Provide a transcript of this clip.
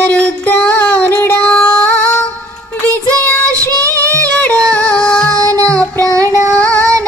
పునరుద్ధానుడా విజయశీలుడా నా ప్రాణాన.